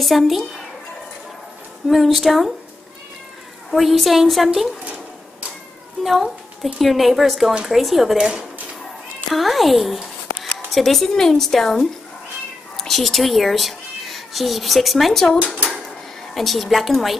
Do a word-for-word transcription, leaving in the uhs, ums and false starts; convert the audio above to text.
Something? Moonstone? Were you saying something? No? Your neighbor's going crazy over there. Hi. So this is Moonstone. She's two years. She's six months old, and she's black and white.